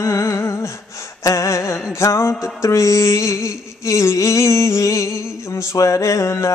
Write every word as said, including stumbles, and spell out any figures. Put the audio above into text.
And count to three. I'm sweating.